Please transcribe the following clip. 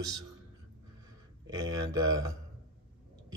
And